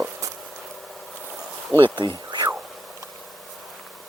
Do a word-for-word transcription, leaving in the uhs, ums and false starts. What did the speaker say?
Лети.